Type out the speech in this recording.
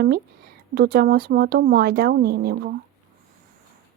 আমি 2 চামচ মতো ময়দাও নিয়ে নেব।